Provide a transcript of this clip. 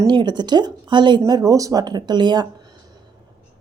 தண்ணி எடுத்துகிட்டு அதில் இது மாதிரி ரோஸ் வாட்டர் இருக்கு இல்லையா?